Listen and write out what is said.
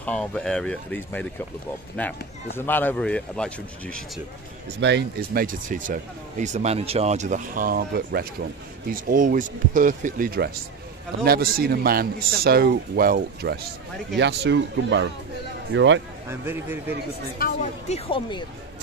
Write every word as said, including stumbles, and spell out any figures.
Harbour area, and he's made a couple of bob. Now, there's a man over here I'd like to introduce you to. His name is Major Tito. He's the man in charge of the Harbour restaurant. He's always perfectly dressed. I've never seen a man so well dressed. Yasu Gumbaru. You all right? I'm very, very, very good. Nice to see you. Tihomir.